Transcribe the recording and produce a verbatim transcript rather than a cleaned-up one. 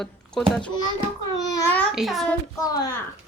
꽂아줘. 나도 그럼 이렇게 할 거야.